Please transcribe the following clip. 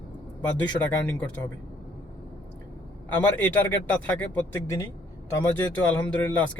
বা 200 টাকা আর্নিং করতে হবে। আমার এই টার্গেটটা থাকে প্রত্যেক দিনই। তো আমার যেহেতু আলহামদুলিল্লাহ আজকে